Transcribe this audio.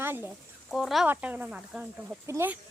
ഞാനല്ലേ കുറേ വട്ടം ഇങ്ങനെ നടക്കണം കേട്ടോ. പിന്നെ.